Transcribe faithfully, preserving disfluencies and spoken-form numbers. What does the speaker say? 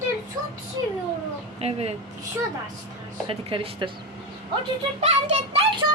Çok seviyorum. Evet. Şu da. Hadi karıştır. O çocuk ben de çok.